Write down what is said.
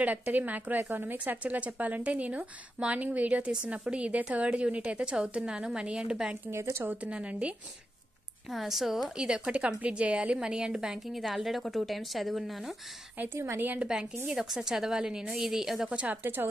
Introductory macro economics. యాక్చువల్గా చెప్పాలంటే నేను మార్నింగ్ వీడియో తీస్తున్నప్పుడు ఇదే థర్డ్ యూనిట్ అయితే చదువుతున్నాను, money and banking అయితే చదువుతున్నానండి. సో ఇది ఒకటి కంప్లీట్ చేయాలి, money and banking. ఇది ఆల్రెడీ ఒక 2 టైమ్స్ చదువున్నాను. అయితే money and banking ఇది ఒకసారి చదవాలి నేను. ఇది అదొక చాప్టర్.